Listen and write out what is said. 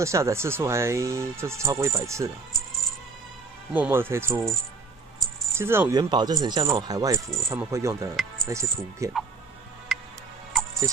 下载次数还就是超过100次了。默默的推出，其实这种元宝就是很像那种海外服他们会用的那些图片。接。